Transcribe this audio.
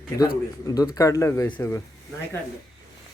दूध काढलं काय सगळं? नाही काढलं.